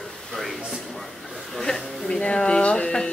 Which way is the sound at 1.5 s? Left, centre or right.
Centre.